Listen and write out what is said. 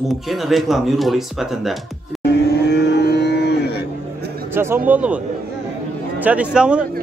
Mumkin reklamli rolik sifatida. Necha so'm bo'ldi bu? Necha deysizlar buni?